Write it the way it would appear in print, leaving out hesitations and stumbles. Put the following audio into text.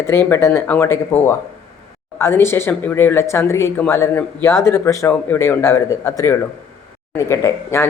എത്രയും പെട്ടെന്ന് അങ്ങോട്ടേക്ക് പോവുക. അതിനുശേഷം ഇവിടെയുള്ള ചന്ദ്രികയ്ക്കും മലരിനും യാതൊരു പ്രശ്നവും ഇവിടെ ഉണ്ടാവരുത്, അത്രയേ ഉള്ളൂ. നിൽക്കട്ടെ, ഞാൻ.